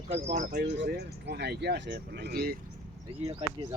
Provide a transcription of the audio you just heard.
એક જ પાણ થયું છે, ઠોહાઈ ગયા છે, પણ હજી એકાદ.